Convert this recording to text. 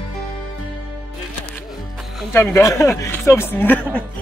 감사합니다. 서비스입니다.